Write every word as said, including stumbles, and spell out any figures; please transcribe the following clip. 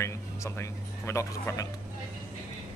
Something from a doctor's appointment.